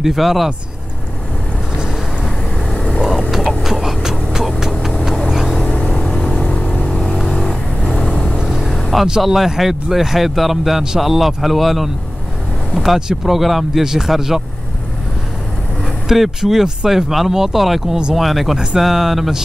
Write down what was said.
دي فيها راسي. ان شاء الله يحيد رمضان ان شاء الله فحال والو، نلقى شي programme ديال شي خرجه trip شوية في الصيف مع الموتور غيكون زوين، يكون حسن من.